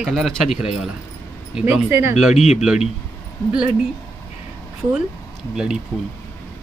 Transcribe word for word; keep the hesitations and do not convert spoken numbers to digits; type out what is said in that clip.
Colour अच्छा दिख रहा है ये वाला एकदम। है ना? ब्लडी है, bloody. Bloody full. Bloody full.